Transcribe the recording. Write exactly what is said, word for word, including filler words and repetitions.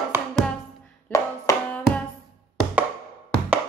Entras, lo sabrás.